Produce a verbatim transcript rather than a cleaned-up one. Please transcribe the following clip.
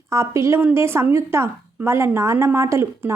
ఆ పిల్ల ఉందే సంయుక్త, వాళ్ళ నాన్న మాటలు.